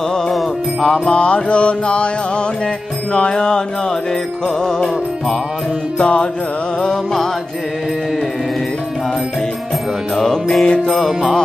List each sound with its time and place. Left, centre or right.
0.3 s music: centre
1.1 s music: left
3.1 s music: left
5.9 s music: left
10.1 s music: centre